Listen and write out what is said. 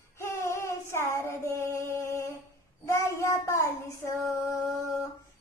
ಹೇ ಶಾರದೆ ದಯ ಪಾಲಿಸೋ.